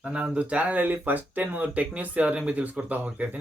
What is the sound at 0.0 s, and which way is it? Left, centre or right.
Speech, centre.